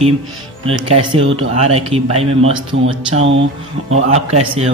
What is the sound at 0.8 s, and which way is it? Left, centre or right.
A man's voice, centre.